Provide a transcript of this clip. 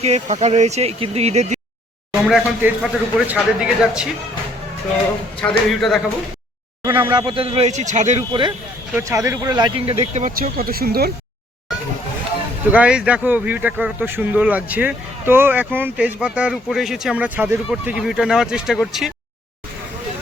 ফাঁকা রয়েছে, কিন্তু ঈদের দিন। আমরা এখন তেজপাতার উপরে ছাদের দিকে যাচ্ছি, তো ছাদের ভিউটা দেখাবো। এখন আমরা আপাতত রয়েছি ছাদের উপরে। তো ছাদের উপরে লাইটিংটা দেখতে পাচ্ছ কত সুন্দর। তো গাইজ দেখো ভিউটা কত সুন্দর লাগছে। তো এখন তেজপাতার উপরে এসেছি আমরা, ছাদের উপর থেকে ভিউটা নেওয়ার চেষ্টা করছি।